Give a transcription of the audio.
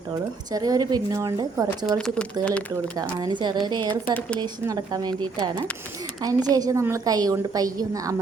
ചെറിയൊരു പിന്നുകൊണ്ട് കുറച്ച് കുറച്ച് കുത്തുകൾ ഇട്ട് കൊടുക്കുക. അതിന് ചെറിയൊരു എയർ സർക്കുലേഷൻ നടക്കാൻ വേണ്ടിയിട്ടാണ്. അതിന് ശേഷം നമ്മൾ കൈ കൊണ്ട് പയ്യെ ഒന്ന്.